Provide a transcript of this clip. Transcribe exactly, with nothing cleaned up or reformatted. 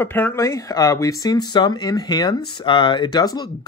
Apparently, uh, we've seen some in hands. Uh, it does look